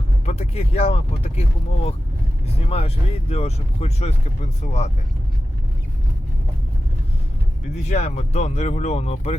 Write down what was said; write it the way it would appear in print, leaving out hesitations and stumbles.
По таких ямах, по таких умовах знімаєш відео, щоб хоч щось компенсувати. Під'їжджаємо до нерегульованого.